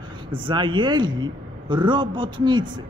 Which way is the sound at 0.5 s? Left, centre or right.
Centre.